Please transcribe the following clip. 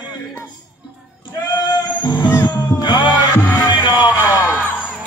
Jai Shri Ram.